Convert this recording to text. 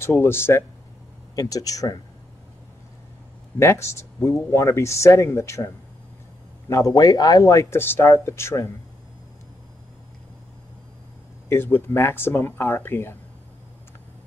Tool is set into trim. Next, we will want to be setting the trim. Now, the way I like to start the trim is with maximum RPM.